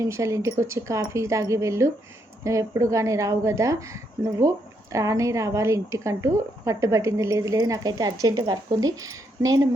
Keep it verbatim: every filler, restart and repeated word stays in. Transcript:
నిమిషాలు ఇంటికి వచ్చి కాఫీ తాగి వెళ్ళు, నువ్వు ఎప్పుడు కానీ రావు కదా, నువ్వు రానే రావాలి ఇంటికంటూ పట్టుబట్టింది. లేదు లేదు, నాకైతే అర్జెంట్ వర్క్ ఉంది, నేను.